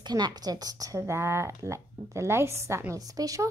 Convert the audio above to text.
Connected to the lace that needs to be short.